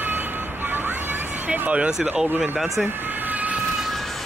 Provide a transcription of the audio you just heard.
Oh, you want to see the old women dancing?